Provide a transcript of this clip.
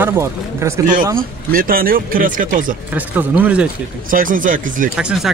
Bor. Kraska tozami? Metani yo'q, kraska toza. Kraska toza. Nomeringizni aytib keting. 88lik.